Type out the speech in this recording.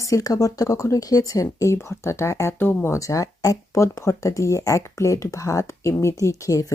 সিল্কা ভর্তা কখনো খেয়েছেন? এই ভর্তাটা এত মজা, এক পদ ভর্তা দিয়ে এক প্লেট ভাত এমনিতেই খেয়ে।